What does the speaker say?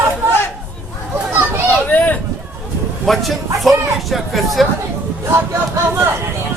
Maçın son 5 dakikası.